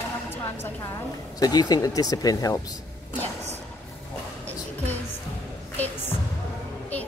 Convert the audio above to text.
Other times I can. So do you think the discipline helps? Yes, because it's